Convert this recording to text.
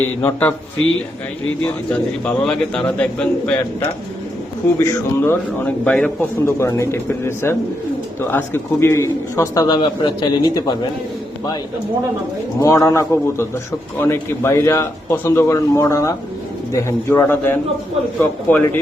এই নটটা free free দিয়ে যাদের ভালো লাগে তারা দেখবেন পেয়ারটা খুবই সুন্দর, অনেক বাইরে পছন্দ করেন এই টাইপের রেসার। তো আজকে খুবই সস্তা দামে আপনারা চাইলে নিতে পারবেন। ভাই, মডানা কবুতর দর্শক, অনেকে বাইরা পছন্দ করেন মডানা। দেখেন জোড়াটা দেন, টপ কোয়ালিটি।